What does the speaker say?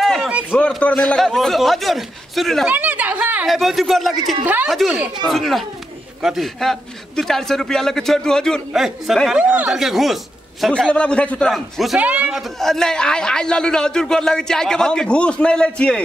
गोर तोड़ नहीं लगा। हजूर सुनू ना। नहीं जाओ। हां ए भौजी गोर लगै छी। हजूर सुनू ना। कथी? 200-400 रुपया लके छोड़ दू हजूर। ए सरकारी कर्मचारी के घूस घूस ले वाला बुझाइ छु तोरा? घूस नहीं आई आई लालू ना हजूर गोर लगै छी। आई के बाद हम घूस नहीं लै छियै।